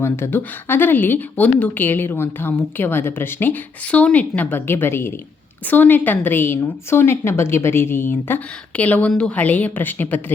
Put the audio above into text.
ಅದರಲ್ಲಿ ಒಂದು ಕೇಳಿರುವಂತಹ ಮುಖ್ಯವಾದ ಪ್ರಶ್ನೆ, ಸೋನೆಟ್ನ ಬಗ್ಗೆ ಬರೆಯಿರಿ. ಸೋನೆಟ್ ಅಂದರೆ ಏನು, ಸೋನೆಟ್ನ ಬಗ್ಗೆ ಬರೀರಿ ಅಂತ ಕೆಲವೊಂದು ಹಳೆಯ ಪ್ರಶ್ನೆ ಪತ್ರಿಕೆ.